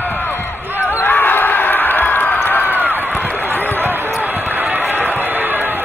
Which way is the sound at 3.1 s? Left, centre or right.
Left.